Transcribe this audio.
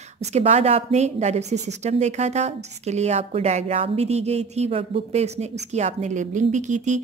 उसके बाद आपने डाइजेस्टिव सिस्टम देखा था, जिसके लिए आपको डायग्राम भी दी गई थी वर्कबुक पे, उसकी आपने लेबलिंग भी की थी।